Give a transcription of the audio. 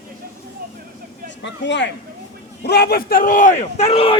Спокойно. Пробуй вторую! Вторую!